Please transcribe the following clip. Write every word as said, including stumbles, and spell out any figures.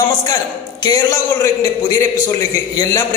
നമസ്കാരം, കേരള ഗോൾഡ് റേറ്റിന്റെ പുതിയൊരു എപ്പിസോഡിലേക്ക് എല്ലാ.